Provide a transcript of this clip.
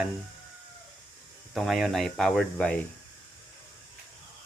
Ito ngayon ay powered by.